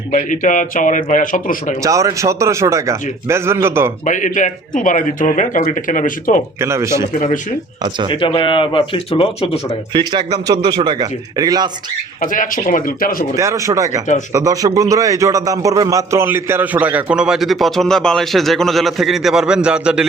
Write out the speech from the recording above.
ভাই, এটা চাওয়ার রেট ভাইয়া 1700 টাকা। চাওয়ার রেট 1700 টাকা। জি। বেচবেন কত? ভাই, এটা একটু বাড়াই দিতে হবে, কারণ এটা কেনা বেশি তো। কেনা বেশি। কেনা বেশি। আচ্ছা। এটা ভাইয়া ফিক্সড হলো 1400 টাকা। ফিক্সড একদম 1400 টাকা। জি। এটা কি লাস্ট? আচ্ছা, 100 কমাই দিলাম, 1300 করে। 1300 টাকা। 1300। তো দর্শক বন্ধুরা, এই জোড়াটার দাম পড়বে মাত্র অনলি 1300 টাকা। কোনো ভাই যদি পছন্দ হয়, বাংলাদেশের যে কোনো জেলা থেকে নিতে পারবেন, যার যার।